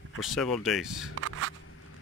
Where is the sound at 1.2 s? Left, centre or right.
Right.